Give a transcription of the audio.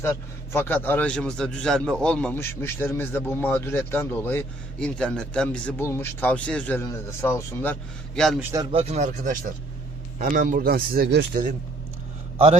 Fakat aracımızda düzelme olmamış. Müşterimiz de bu mağduriyetten dolayı internetten bizi bulmuş. Tavsiye üzerine de sağ olsunlar gelmişler. Bakın arkadaşlar. Hemen buradan size göstereyim.